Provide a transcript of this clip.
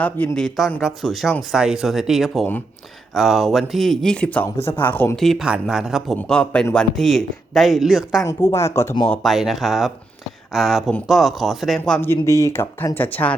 ครับยินดีต้อนรับสู่ช่องไซโซซ i ตี้ครับผม วันที่ 22 พฤษภาคมที่ผ่านมานะครับผมก็เป็นวันที่ได้เลือกตั้งผู้ว่ากทมไปนะครับ ผมก็ขอแสดงความยินดีกับท่านชัชชาติ